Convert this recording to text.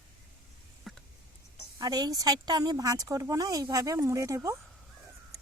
আর এই সাইডটা আমি ভাঁজ করব না, এইভাবে মুড়ে নেব।